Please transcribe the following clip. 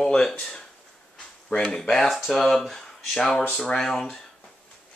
Toilet, brand new bathtub, shower surround.